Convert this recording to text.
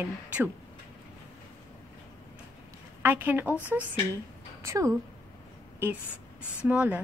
2. I can also say 2 is smaller